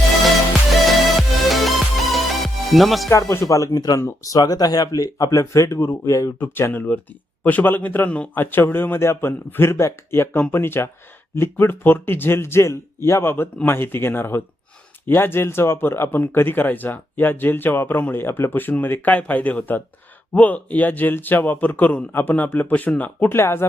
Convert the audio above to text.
नमस्कार पशुपालक मित्रांनो, स्वागत आहे आपले आपल्या व्हेट गुरु या यूट्यूब चॅनलवरती. पशुपालक मित्रांनो, आजच्या व्हिडिओमध्ये आपण व्हिरबॅक या कंपनीच्या लिक्विड 40 झेल जेल याबाबत माहिती घेणार आहोत. या जेलचा वापर आपण कधी करायचा, या जेलच्या वापरामुळे आपल्या पशूंमध्ये काय फायदे होतात व या जेलचा वापर करून आपण आपल्या पशूंना कुठल्या आजार